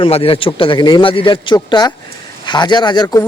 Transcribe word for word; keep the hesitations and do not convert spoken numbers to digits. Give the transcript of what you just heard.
মাদিটার চোখটা দেখেন, এই মাদিটার চোখটা হাজার হাজার কবুতর।